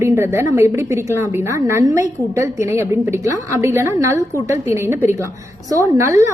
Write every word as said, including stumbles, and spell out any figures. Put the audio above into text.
அப்படின்றத நம்ம எப்படி பிரிக்கலாம் அப்படின்னா நன்மை கூட்டல் திணை அப்படின்னு பிரிக்கலாம். அப்படி இல்லைன்னா நல் கூட்டல் திணைன்னு பிரிக்கலாம். சோ நல்.